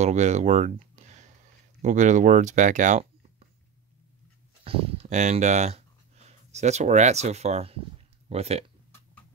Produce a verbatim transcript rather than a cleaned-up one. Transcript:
Little bit of the word, a little bit of the words back out. And uh, so that's what we're at so far with it.